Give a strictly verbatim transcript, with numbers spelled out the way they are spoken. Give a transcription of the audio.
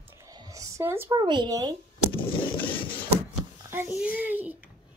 Since we're waiting, I need to.